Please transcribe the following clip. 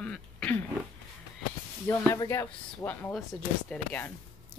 You'll never guess what Melissa just did again.